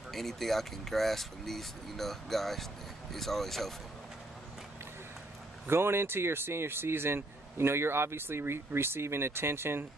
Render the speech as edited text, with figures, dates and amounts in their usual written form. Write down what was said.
Anything I can grasp from these, you know, guys, it's always helpful. Going into your senior season, you know, you're obviously receiving attention.